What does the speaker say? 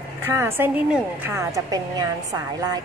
ค่ะเส้นที่ 1 ค่ะจะเป็นงานสายลาย